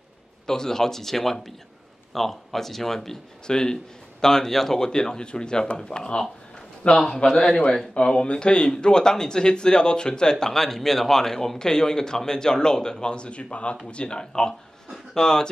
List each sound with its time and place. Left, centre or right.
0.5 s speech: centre
10.4 s speech: centre